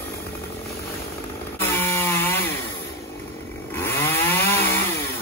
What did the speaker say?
(no speech)